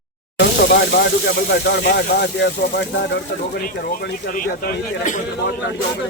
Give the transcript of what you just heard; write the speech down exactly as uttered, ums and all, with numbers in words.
ત્રણસો બાર બાર રૂપિયા બલભાઈ ત્રણ બાર બાર તેર સો પાંચ સાત અડસઠ ઓગણસિત્તેર ઓગણસિત્તેર રૂપિયા ત્રણ સિત્તેર એકોતેર બોતેર અઢી.